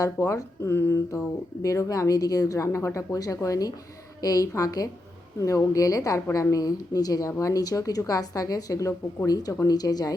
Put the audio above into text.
তারপর তো বেরোবে, আমি এদিকে রান্নাঘরটা পরিষ্কার করে নিই এই ফাঁকে। ও গেলে তারপরে আমি নিচে যাব। আর নিচেও কিছু কাজ থাকে, সেগুলো করি যখন নিচে যাই।